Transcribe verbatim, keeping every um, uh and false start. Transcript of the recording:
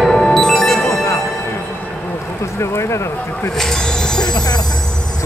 もうさ、もう今年で終わりだからって言ってて。